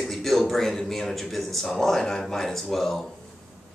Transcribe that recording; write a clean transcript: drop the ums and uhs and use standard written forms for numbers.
Build, brand, and manage a business online, I might as well.